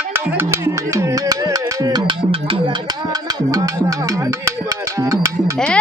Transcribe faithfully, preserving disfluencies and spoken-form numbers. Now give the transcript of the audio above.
குளத்திலே அழகான மாதாடி வரா.